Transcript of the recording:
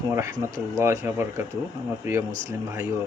রহমতুল্লাহ বরকাতু। আমার প্রিয় মুসলিম ভাই ও।